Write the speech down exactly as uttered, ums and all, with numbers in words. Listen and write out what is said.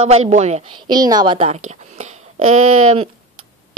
В альбоме или на аватарке. Эм,